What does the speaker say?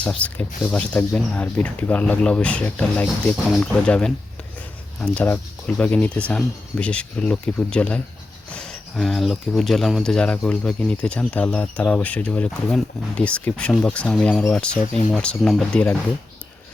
Subscribe করে পাশে থাকবেন। আর ভিডিওটি ভালো লাগলে অবশ্যই একটা লাইক দিয়ে কমেন্ট করে যাবেন। আর যারা কোয়েল পাখি নিতে চান, বিশেষ করে লক্ষ্মীপুর জেলায়, লক্ষ্মীপুর জেলার মধ্যে যারা কোয়েল পাখি নিতে চান তাহলে তারা অবশ্যই যোগাযোগ করবেন। ডিসক্রিপশন বক্সে আমি আমার হোয়াটসঅ্যাপ, imo WhatsApp number দিয়ে রাখবো।